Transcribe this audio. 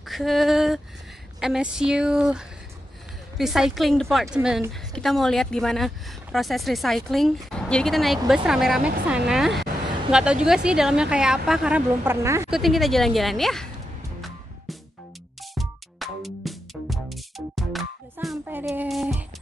Ke MSU Recycling Department. Kita mau lihat gimana proses recycling. Jadi kita naik bus rame-rame ke sana. Nggak tahu juga sih dalamnya kayak apa karena belum pernah. Ikutin kita jalan-jalan ya. Udah sampai deh.